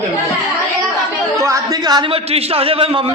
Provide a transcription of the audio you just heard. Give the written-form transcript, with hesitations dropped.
તો આજની કહાનીમાં ટ્વિસ્ટ આવશે ભાઈ મમ્મી.